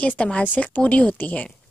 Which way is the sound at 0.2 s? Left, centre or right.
Left.